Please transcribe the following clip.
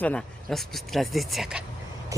Вона розпустилась, дивіться яка.